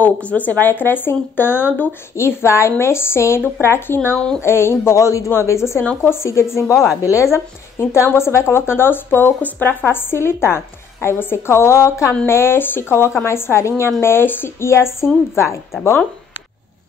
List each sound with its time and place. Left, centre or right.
0.0 s speech: centre; by 7.2 s left
7.3 s speech: left